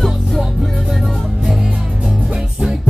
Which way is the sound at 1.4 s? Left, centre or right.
Centre.